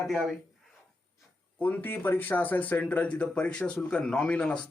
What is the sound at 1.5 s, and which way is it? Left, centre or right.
A man's voice, left.